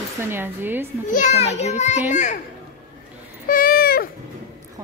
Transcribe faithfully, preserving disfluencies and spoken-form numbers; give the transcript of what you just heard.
Дӯстони азиз, мо телефона гирифтем.